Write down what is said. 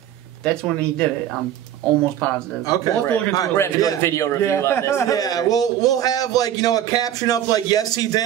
That's when he did it. I'm almost positive. Okay. We'll have to look into it. We're gonna have to go to video review on this. Yeah, we'll have like, you know, a caption up like, yes he did.